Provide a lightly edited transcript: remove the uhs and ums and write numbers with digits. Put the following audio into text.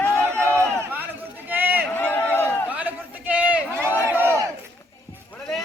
బాలు గుర్తుకే, బాలు గుర్తుకే. మనదే.